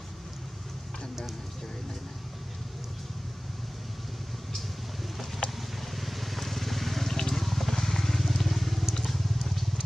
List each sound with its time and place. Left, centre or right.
5.4 s vehicle: left
5.8 s vehicle: centre
7.2 s vehicle: centre
7.4 s a sound: centre
7.7 s vehicle: centre